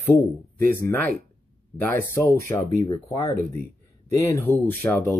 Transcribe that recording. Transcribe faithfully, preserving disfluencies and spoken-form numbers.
Fool, this night thy soul shall be required of thee. Then whose shall those